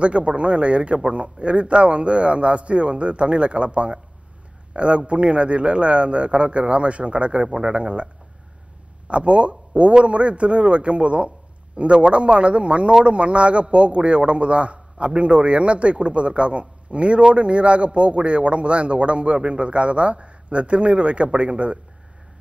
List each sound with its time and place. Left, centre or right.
0.0 s a man's voice: right